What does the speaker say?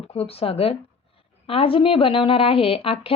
खूप स्वागत. आज मी बनवणार आहे अख्ख्या.